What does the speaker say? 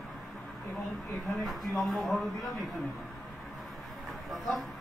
এবং এখানে একটি লম্বভাবে দিলাম, এখানে, অর্থাৎ।